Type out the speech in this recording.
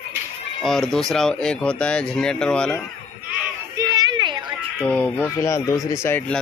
और दूसरा एक होता है जनरेटर वाला, तो वो फ़िलहाल दूसरी साइड।